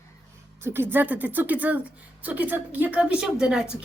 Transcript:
चुकीचं जातं ते, चुकीचं चुकीचं एक बी शब्द नाही चुकी.